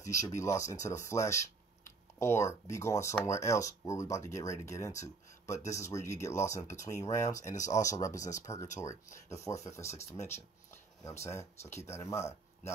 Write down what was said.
You should be lost into the flesh or be going somewhere else where we're about to get ready to get into. But this is where you get lost in between realms, and this also represents purgatory, the 4th, 5th, and 6th dimension. You know what I'm saying? So keep that in mind. Now,